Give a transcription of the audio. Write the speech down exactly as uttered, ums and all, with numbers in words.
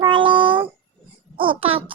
বলে, এটা।